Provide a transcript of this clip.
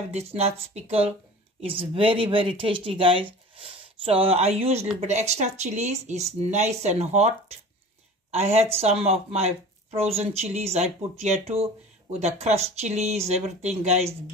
This Nuttz pickle is very, very tasty, guys. So I used a little bit extra chilies. It's nice and hot. I had some of my frozen chilies I put here too, with the crushed chilies, everything, guys.